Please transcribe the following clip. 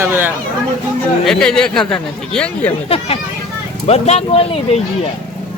બધા એકેય દેખાતા નથી, ક્યાં ગયા બધા? બધા ગોલી થઈ ગયા.